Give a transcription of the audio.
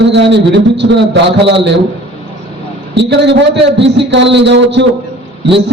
కానీ విడిపించుకునే దాఖలాలు లేవు. ఇక్కడికి పోతే బీసీ కాలనీ కావచ్చు, ఎస్సీ.